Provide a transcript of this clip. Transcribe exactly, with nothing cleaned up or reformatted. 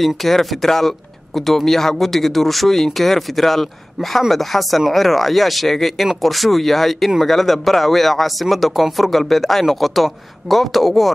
Heer federaal. Gudoomiyaha guddiga doorashooyinka heer federaal Maxamed Xasan Cirar ayaa sheegay in qorshuhu yahay in magaalada Baraawe ee caasimada Koonfur Galbeed ay noqoto goobta ugu hor.